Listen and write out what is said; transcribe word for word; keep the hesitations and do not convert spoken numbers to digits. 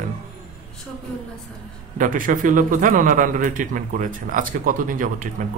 Shafiullah sir. Doctor Shafiullah প্রধান, ওনার আন্ডারে treatment করেছেন। আজকে কতদিন যাবত ট্রিটমেন্ট?